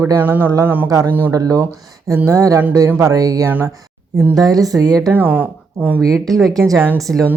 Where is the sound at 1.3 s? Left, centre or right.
Right.